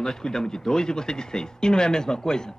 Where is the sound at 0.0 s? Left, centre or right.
Left.